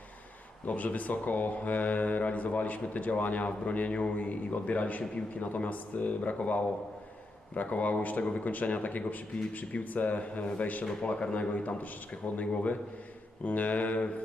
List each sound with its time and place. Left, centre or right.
0.7 s speech: left
8.2 s speech: left
8.4 s speech: left
11.0 s speech: left